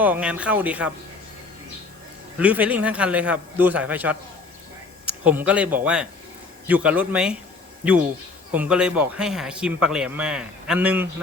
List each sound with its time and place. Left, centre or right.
0.0 s speech: centre
2.4 s speech: centre
8.5 s speech: centre